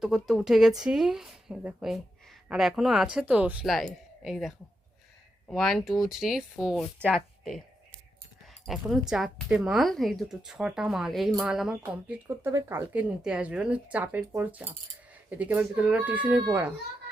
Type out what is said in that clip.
করতে করতে উঠে গেছি। এই দেখো, এই আর এখনও আছে তো সেলাই। এই দেখো 1 2 3 4, চারটে, এখনও চারটে মাল, এই দুটো ছটা মাল। এই মাল আমার কমপ্লিট করতে হবে, কালকে নিতে আসবে, মানে চাপের পর চাপ। এদিকে আবার বিকেলবেলা টিউশনি পড়া।